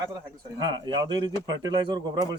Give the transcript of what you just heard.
ಯಾವುದೇ ರೀತಿ ಫರ್ಟಿಲೈಸರ್ ಗೊಬ್ಬರ ಬಳಸಿ.